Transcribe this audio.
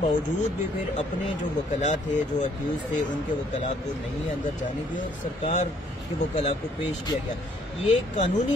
बावजूद भी फिर अपने जो वकला थे, जो अक्यूज थे, उनके वकला को नहीं अंदर जाने दिया और सरकार के वकला को पेश किया गया। ये कानूनी।